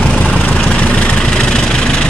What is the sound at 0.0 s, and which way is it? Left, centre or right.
Vehicle, left.